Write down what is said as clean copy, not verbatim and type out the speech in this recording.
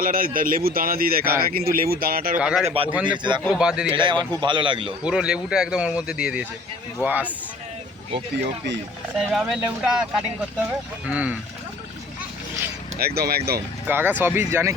লেবুর দানা দিয়ে দেয় কাকা, কিন্তু লেবুর দানাটার ওখানটাতে বাদ দিয়ে কাকার ওখান থেকে দিয়েছে, দেখো। পুরো বাদ দিয়ে দিয়েছে একদম। এটাই আমার খুব ভালো লাগলো। পুরো লেবুটা একদম ওর মধ্যে দিয়ে দিয়েছে, বাস। ওপি ওপি। সেইভাবে লেবুটা কাটিং করতে হবে। একদম একদম। কাকা সবই জানে।